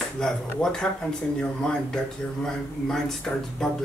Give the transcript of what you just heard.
Level? What happens in your mind that your mind starts bubbling?